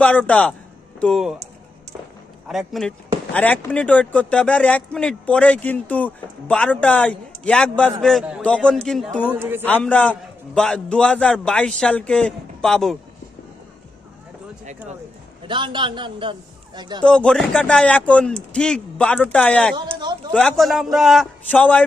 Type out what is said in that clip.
12টা। তো আর এক মিনিট, আর এক মিনিট ওয়েট করতে হবে। আর এক মিনিট পরেই কিন্তু 12টায় 1 বাজবে, তখন কিন্তু আমরা 2022 সালকে পাবো। তো ঘড়ির কাঁটায় এখন ঠিক 12টা 1। তো এখন আমরা সবাই।